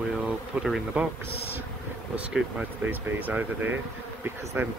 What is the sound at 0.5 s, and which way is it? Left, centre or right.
Speech, centre.